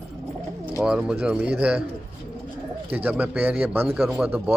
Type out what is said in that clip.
और मुझे उम्मीद है कि जब मैं पेयर ये बंद करूँगा तो बहुत।